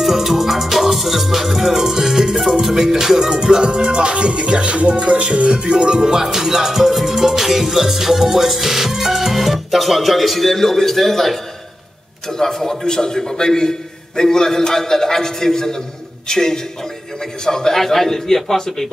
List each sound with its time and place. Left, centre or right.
0.0 s music: centre
3.6 s music: right
6.2 s music: centre
12.3 s a man's voice: centre
17.7 s a man's voice: centre